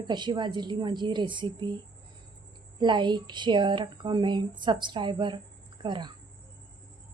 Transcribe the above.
कशी वाजली माझी recipe? Like, share, comment, subscriber करा.